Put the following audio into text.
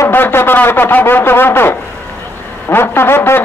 চেতনার কথা বলতে বলতে মুক্তিযুদ্ধের।